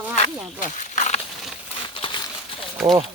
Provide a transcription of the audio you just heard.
ง่ายที่อย่างตัว โอ้